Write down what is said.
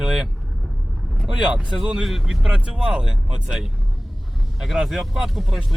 Ну як, сезон відпрацювали оцей. Якраз і обкатку пройшли.